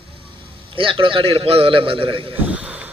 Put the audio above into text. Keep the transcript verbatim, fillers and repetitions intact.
ఎక్కడొక్కడ వెళ్ళిపోదాంలే మందిరానికి.